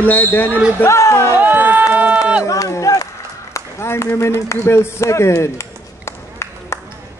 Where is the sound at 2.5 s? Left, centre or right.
Left.